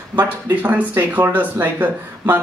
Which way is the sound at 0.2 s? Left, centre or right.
Right.